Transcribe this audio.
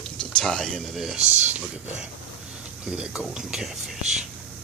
To tie into this, look at that. Look at that golden catfish.